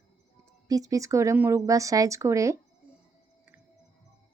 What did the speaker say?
Pitch pitch করে মুরব্বা size করে।